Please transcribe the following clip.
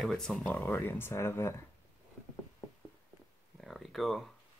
With some water already inside of it. There we go.